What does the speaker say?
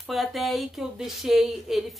Foi até aí que eu deixei ele.